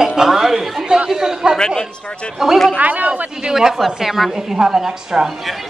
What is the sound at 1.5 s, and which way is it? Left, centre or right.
Speech, centre.